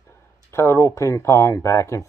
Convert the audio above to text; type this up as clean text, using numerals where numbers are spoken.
Total ping pong back and